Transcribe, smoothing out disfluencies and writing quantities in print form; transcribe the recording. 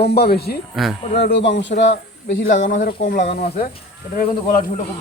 লম্বা বেশি, ওটা একটু মাংসটা বেশি লাগানো আছে, এটা কম লাগানো আছে। এটা কিন্তু গলার ঝুলটা খুব।